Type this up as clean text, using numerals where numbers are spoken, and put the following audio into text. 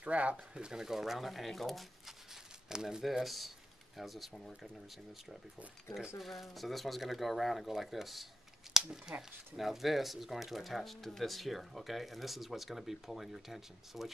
Strap is going to go around the ankle, and then this, how's this one work? I've never seen this strap before. Okay. Goes around. So this one's going to go around and go like this. Now this is going to attach to this here, okay? And this is what's going to be pulling your tension. So what